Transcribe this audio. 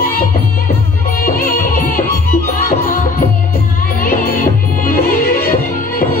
आँखों के तारे हैं।